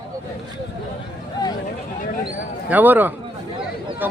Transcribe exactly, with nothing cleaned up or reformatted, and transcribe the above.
ಯಾವೂರು?